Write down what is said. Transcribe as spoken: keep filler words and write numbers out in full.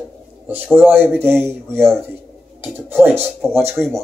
The school every day reality. Get the plates for what's going on.